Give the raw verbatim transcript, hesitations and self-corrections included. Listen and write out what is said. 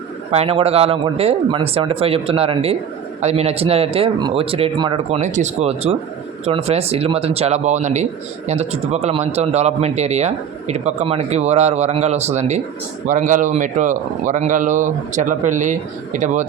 పైన కూడా కావాలనుకుంటే మనకి సెవెంటీ ఫైవ్ చెప్తున్నారండి. అది మీకు నచ్చినట్లయితే వచ్చి రేట్ మాట్లాడుకొని తీసుకోవచ్చు. చూడండి ఫ్రెండ్స్, ఇల్లు మాత్రం చాలా బాగుందండి. ఎంత చుట్టుపక్కల మంచి డెవలప్మెంట్ ఏరియా. ఇటు పక్క మనకి ఓఆర్ఆర్ వరంగల్ వస్తుందండి. వరంగల్ మెట్రో, వరంగల్, చెర్లపల్లి ఇటు పోతే.